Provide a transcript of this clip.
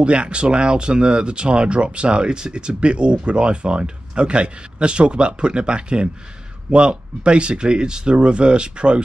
The axle out and the tyre drops out. It's a bit awkward, I find. Okay, let's talk about putting it back in. Well, basically it's the reverse process.